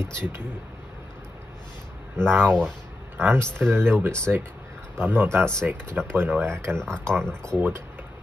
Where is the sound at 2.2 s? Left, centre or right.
Right.